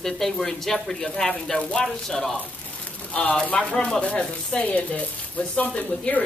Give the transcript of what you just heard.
That they were in jeopardy of having their water shut off. My grandmother has a saying that when something with